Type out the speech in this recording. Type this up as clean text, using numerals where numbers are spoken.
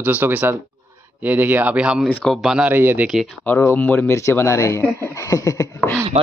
दोस्तों के साथ। ये देखिए, अभी हम इसको बना रही है, देखिए, और वो मिर्ची बना रही है। और